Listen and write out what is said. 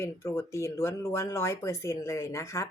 เป็นโปรตีนล้วนๆ100%เลยนะคะ